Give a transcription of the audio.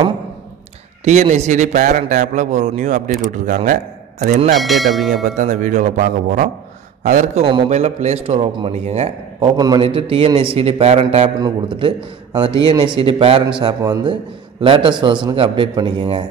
டிஎன்எஸ்இடி parent ஆப்பில் ஒரு new update விட்ருக்காங்க. அது என்ன அப்டேட் அப்படிங்கிற பற்றி அந்த வீடியோவில் பார்க்க போகிறோம். அதற்கு உங்கள் மொபைலில் play store open பண்ணிக்கோங்க. ஓப்பன் பண்ணிவிட்டு டிஎன்எஸ்இடி பேரண்ட் ஆப்னு கொடுத்துட்டு அந்த டிஎன்எஸ்இடி பேரண்ட்ஸ் ஆப்பை வந்து லேட்டஸ்ட் வெர்ஷனுக்கு அப்டேட் பண்ணிக்கோங்க.